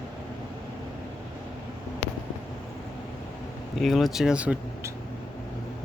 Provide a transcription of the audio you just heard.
এগুলো হচ্ছে সুইট।